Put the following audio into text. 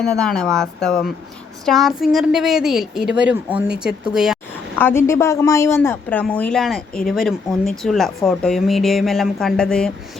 എന്നതാണ് വാസ്തവം. സ്റ്റാർ സിംഗറിന്റെ വേദിയിൽ ഇരുവരും ഒന്നിച്ചെത്തുകയാണ്. അതിന്റെ ഭാഗമായി വന്ന പ്രമോയിലാണ് ഇരുവരും ഒന്നിച്ചുള്ള ഫോട്ടോയും വീഡിയോയുമെല്ലാം കണ്ടത്.